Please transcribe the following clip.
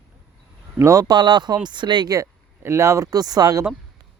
New Pala ഹോംസിലേക്ക് എല്ലാവർക്കും സ്വാഗതം.